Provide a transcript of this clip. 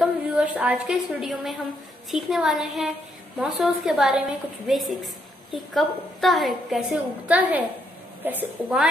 Viewers, आज के इस वीडियो में हम सीखने वाले हैं मॉस रोज के बारे में कुछ बेसिक्स कि कब उगता है, कैसे उगता है, कैसे उगाएं।